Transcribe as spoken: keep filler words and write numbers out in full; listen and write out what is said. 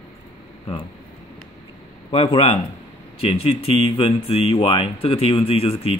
嗯，y prime 减去 t 分之一 y，这个 t 分之一就是 p。